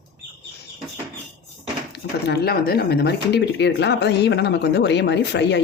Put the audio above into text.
அப்போ அது நல்லா வந்து நம்ம இந்த மாதிரி கிண்டி விட்டுக்கிட்டே இருக்கலாம். அப்போ தான் ஈவனாக நமக்கு வந்து ஒரே மாதிரி ஃப்ரை ஆகி.